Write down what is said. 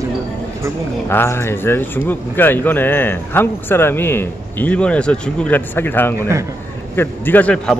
결국 뭐. 아, 이제 중국, 그러니까 이거네. 한국 사람이 일본에서 중국인한테 사기를 당한 거네. 그러니까 네가 제일 바보.